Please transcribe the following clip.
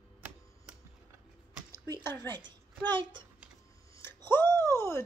We are ready, right? Oh,